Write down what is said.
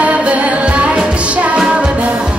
Like a shower now.